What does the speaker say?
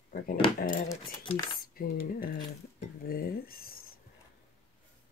We're going to add a teaspoon of this.